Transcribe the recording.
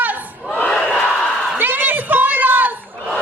Deniz Poyraz!